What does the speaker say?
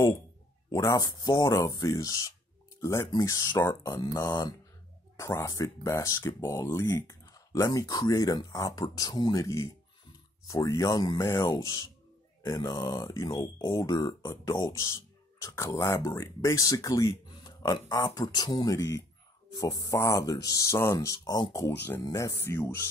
What I've thought of is, let me start a non-profit basketball league. Let me create an opportunity for young males and, older adults to collaborate. Basically, an opportunity for fathers, sons, uncles, and nephews.